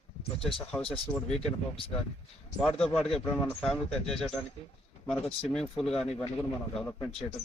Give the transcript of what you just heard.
వచ్చేసి హౌసెస్ కూడా, weekend homes కానీ, వాటితో పాటుగా ఎప్పుడైనా మన ఫ్యామిలీతో ఎంజాయ్ చేయడానికి మనకు స్విమ్మింగ్ పూల్ కానీ ఇవన్నీ కూడా మనం డెవలప్మెంట్ చేయడం.